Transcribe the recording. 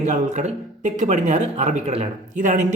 ബംഗാൾ ഉൾക്കടൽ, തെക്ക് പടിഞ്ഞാറ് അറബിക്കടലാണ്. ഇതാണ് ഇന്ത്യൻ